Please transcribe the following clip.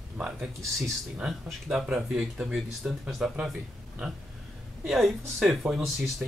Marca aqui System, né? Acho que dá pra ver aqui, tá meio distante, mas dá pra ver, né? E aí você foi no System.